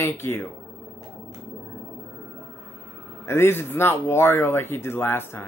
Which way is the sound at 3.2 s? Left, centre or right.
Left.